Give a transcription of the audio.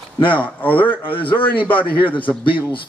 Now, is there anybody here that's a Beatles